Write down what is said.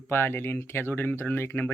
पाहिलेली आणि त्या जोडीने मित्रांनो एक नंबर.